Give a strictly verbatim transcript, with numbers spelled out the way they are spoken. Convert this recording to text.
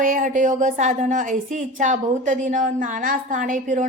हठयोग साधन ऐसी इच्छा बहुत दिन नाना स्थाने फिरून.